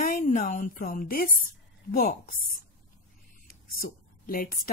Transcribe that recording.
Noun from this box. So let's start.